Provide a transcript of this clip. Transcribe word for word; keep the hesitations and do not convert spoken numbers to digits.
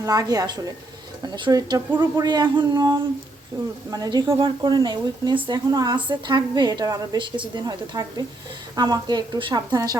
লাগে আসলে, মানে শরীরটা পুরোপুরি এখনও মানে রিকভার করে নেই, উইকনেস এখনও আছে, থাকবে, এটা আরও বেশ কিছুদিন হয়তো থাকবে। আমাকে একটু সাবধানে।